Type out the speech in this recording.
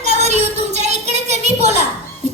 अंगावर येऊ तुमच्या? इकडेच आहे मी, बोला.